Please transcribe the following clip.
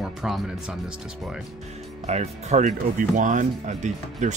More prominence on this display. I've carded Obi-Wan. They're